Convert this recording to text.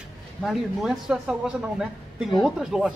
Marli, não é só essa loja não, né? Tem outras lojas.